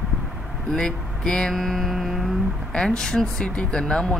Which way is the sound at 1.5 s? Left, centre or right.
Centre.